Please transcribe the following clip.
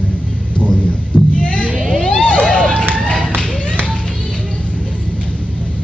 Paul Yap.